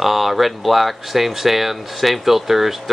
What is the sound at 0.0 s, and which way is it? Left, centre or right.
Speech, centre.